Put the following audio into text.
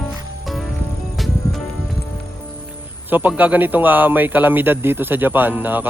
So pagka ganitong may kalamidad dito sa Japan, na